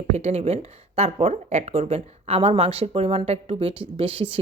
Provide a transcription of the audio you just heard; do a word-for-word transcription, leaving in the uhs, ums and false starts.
ফেটে নেবেন, তারপর অ্যাড করবেন। আমার মাংসের পরিমাণটা একটু বেশি ছিল।